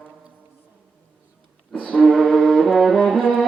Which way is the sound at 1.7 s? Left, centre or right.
Centre.